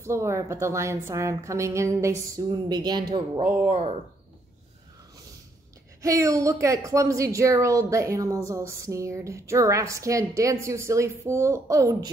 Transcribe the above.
Floor, but the lions saw him coming and they soon began to roar. Hey, look at clumsy Gerald, the animals all sneered. Giraffes can't dance, you silly fool. Oh,